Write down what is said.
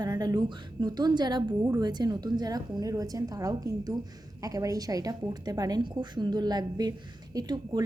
একটা লুক। নতুন যারা বউ রয়েছে, নতুন যারা কনে রয়েছেন, তারাও কিন্তু একেবারে এই শাড়িটা পরতে পারেন, খুব সুন্দর লাগবে। একটু।